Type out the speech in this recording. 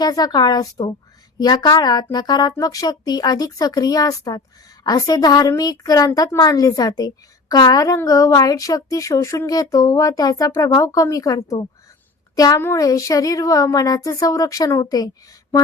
काळ असतो. या काळात नकारात्मक शक्ती अधिक सक्रिय असतात, असे धार्मिक ग्रंथात मानले जाते. काळा रंग वाईट शक्ती शोषून घेतो व त्याचा प्रभाव कमी करतो. त्यामुळे शरीर व मनाचे संरक्षण होते.